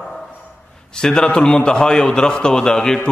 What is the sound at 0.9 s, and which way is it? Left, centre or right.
A man's voice, centre.